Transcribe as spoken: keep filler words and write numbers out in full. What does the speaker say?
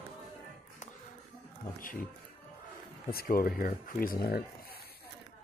How cheap. Let's go over here. Cuisinart.